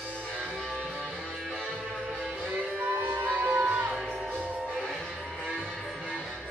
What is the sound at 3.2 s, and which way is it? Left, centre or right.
Music, right.